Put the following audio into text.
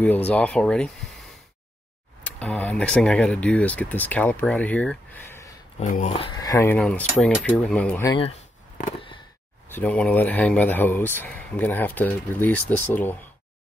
Wheel is off already. Next thing I got to do is get this caliper out of here. I will hang it on the spring up here with my little hanger. So you don't want to let it hang by the hose. I'm going to have to release this little